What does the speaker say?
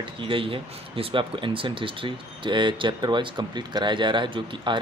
की गई है, जिस पर आपको ancient history chapter wise complete कराया जा रहा है, जो कि।